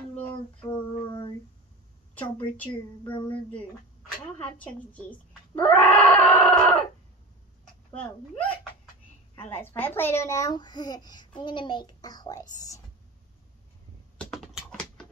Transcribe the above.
Chubby cheese. I don't have Chuck E. Cheese. Whoa. Now let's play Play-Doh now. I'm gonna make a horse.